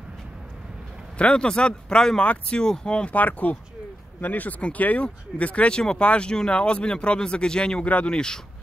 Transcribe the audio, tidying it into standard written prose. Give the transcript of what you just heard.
Trenutno sad pravimo akciju u ovom parku na Nišavskom keju, gde skrećemo pažnju na ozbiljan problem zagađenja u gradu Nišu.